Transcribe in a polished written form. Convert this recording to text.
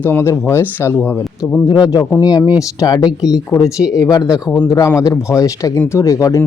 আমাদের ভয়েস চালু হবে না। তো বন্ধুরা, যখনই আমি স্টার্টে ক্লিক করেছি, এবার দেখো বন্ধুরা, আমাদের ভয়েসটা কিন্তু রেকর্ডিং।